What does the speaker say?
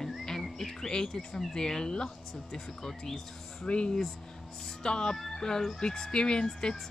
And it created from there lots of difficulties, freeze, stop. Well, we experienced it.